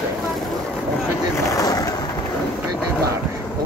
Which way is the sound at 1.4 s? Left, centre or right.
Left.